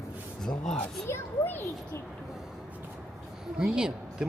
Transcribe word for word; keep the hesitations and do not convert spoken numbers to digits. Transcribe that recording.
Залазь. Я уліки. Ні, ти.